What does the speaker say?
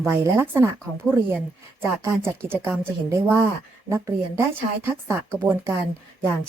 วัยและลักษณะของผู้เรียน จากการจัดกิจกรรมจะเห็นได้ว่า นักเรียนได้ใช้ทักษะกระบวนการอย่าง